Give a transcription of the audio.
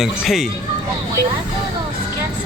Pay.